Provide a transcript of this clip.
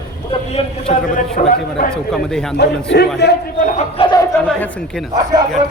छत्रपती शिवाजी महाराज चौकामध्ये हे आंदोलन सुरू आहे. मोठ्या संख्येनं या.